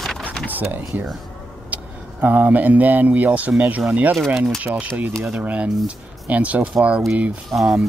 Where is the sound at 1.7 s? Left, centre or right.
Right.